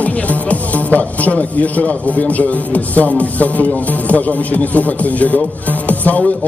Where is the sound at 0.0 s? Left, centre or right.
Left.